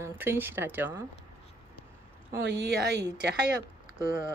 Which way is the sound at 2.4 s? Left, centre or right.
Right.